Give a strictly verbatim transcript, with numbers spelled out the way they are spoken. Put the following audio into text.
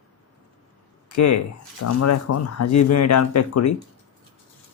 ওকে, তো আমরা এখন হাজির বিরিয়ানিটা আনপ্যাক করি।